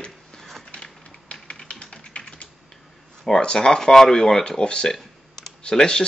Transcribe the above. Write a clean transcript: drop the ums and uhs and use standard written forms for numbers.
Alright, so how far do we want it to offset? So let's just